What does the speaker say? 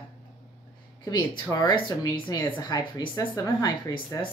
Could be a Taurus, or maybe somebody that's a high priestess. I'm a high priestess.